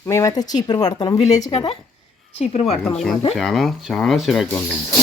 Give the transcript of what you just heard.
మేమైతే చీపురు పడుతున్నాం, విలేజ్ కదా, చీపురు పడతాం. చూడండి, చాలా చాలా చిరాకుగా ఉంది.